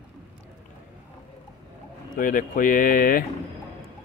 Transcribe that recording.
तो ये देखो ये।